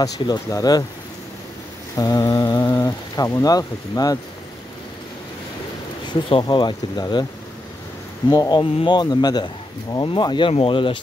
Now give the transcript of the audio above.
Tashkilotlari, kommunal xizmat, shu soha vakillari. Muammo nimada? Muammo agar.